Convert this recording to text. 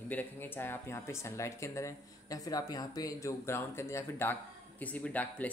भी रखेंगे, चाहे आप यहाँ पे सनलाइट के अंदर हैं या फिर आप यहाँ पे जो ग्राउंड के अंदर या फिर डार्क किसी भी डार्क प्लेस।